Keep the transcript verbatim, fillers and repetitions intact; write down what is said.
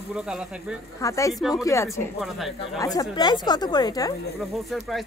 পুরো কালার থাকবে। হাতায় স্মোকি আছে। আচ্ছা, প্রাইস কত করে এটা? এগুলো হোলসেল প্রাইস।